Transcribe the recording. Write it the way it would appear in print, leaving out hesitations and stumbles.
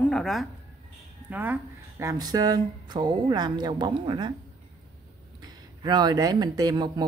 Rồi đó. Đó, làm sơn phủ, làm dầu bóng rồi đó. Rồi để mình tìm một.